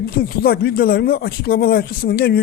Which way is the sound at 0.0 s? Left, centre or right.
Left.